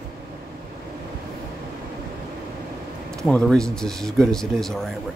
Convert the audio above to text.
It's one of the reasons it's as good as it is, our